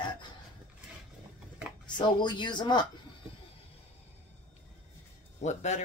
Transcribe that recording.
So we'll use them up. What better